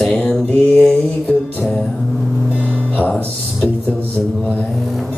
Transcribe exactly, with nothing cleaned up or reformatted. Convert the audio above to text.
San Diego town, hospitals and labs.